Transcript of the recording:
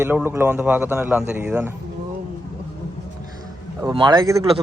இல்லை, உள்ளுக்குள்ளே வந்து பார்க்கத்தானே எல்லாம் தெரியுது தானே. மழைக்கு இதுக்குள்ள.